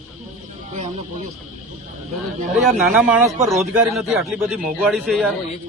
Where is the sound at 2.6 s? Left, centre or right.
Centre.